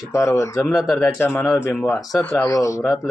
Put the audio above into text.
शिकारवं, जमलं तर त्याच्या मनावर बिंबवा, हसत राहावं, उरातलं.